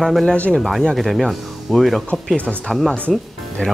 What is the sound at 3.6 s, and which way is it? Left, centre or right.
Speech, centre.